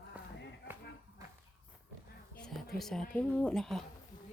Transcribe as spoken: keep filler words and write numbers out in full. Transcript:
สาธุสาธุนะคะ